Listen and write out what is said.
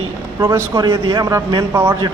প্রবেশ করিয়ে দিয়ে আমরা মেন পাওয়ার যেটা।